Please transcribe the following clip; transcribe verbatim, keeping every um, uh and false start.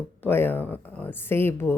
ಸೇಬು.